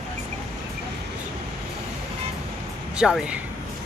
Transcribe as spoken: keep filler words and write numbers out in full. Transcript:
যাবে।